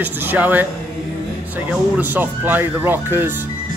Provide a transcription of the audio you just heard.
Just to show it, so you get all the soft play, the rockers.